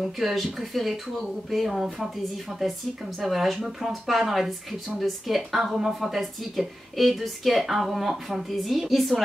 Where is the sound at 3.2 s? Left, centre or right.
Centre.